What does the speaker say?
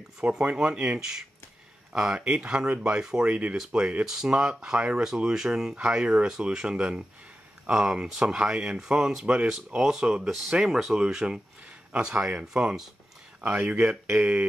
4.1 inch 800 by 480 display. It's not higher resolution than some high-end phones, but it's also the same resolution as high-end phones. You get a